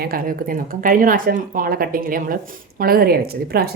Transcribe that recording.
കറി വെക്കുന്നതെന്ന് നോക്കാം. കഴിഞ്ഞ പ്രാവശ്യം വാള കട്ടിങ്ങിൽ നമ്മൾ മുളക് കറിയാണ് വെച്ചത്. ഇപ്രാവശ്യം.